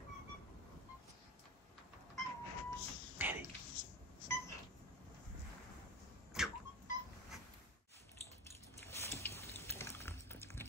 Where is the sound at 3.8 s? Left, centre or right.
Right.